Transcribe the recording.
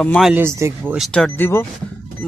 Mileage দেখব, start দিব।